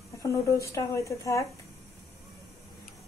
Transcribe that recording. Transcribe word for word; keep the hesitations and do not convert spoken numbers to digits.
এখন নুডলসটা হইতে থাক।